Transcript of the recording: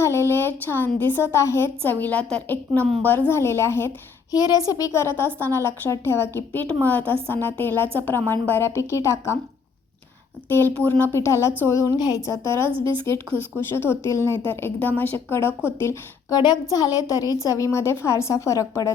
झालेले छान दिसत आहेत, चवीला तर एक नंबर झालेले आहेत. ही रेसिपी करत असताना लक्षात ठेवा की पीठ मळत असताना तेलाचं प्रमाण बऱ्यापैकी टाका. तेल पूर्ण पिठाला चोळून घ्यायचं तरच बिस्किट खुसखुशीत होतील, नाहीतर एकदम असे कडक होतील. कडक झाले तरी चवीमध्ये फारसा फरक पडत.